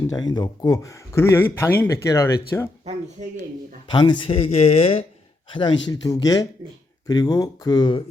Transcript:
천장이 높고, 그리고 여기 방이 몇 개라 그랬죠? 방이 3개입니다. 방 3개에 화장실 2개, 네. 그리고 그